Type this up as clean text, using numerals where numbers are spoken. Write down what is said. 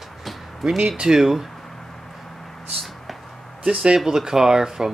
We need to disable the car from